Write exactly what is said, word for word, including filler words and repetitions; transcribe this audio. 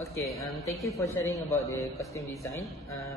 Okay, um, thank you for sharing about the costume design. Uh,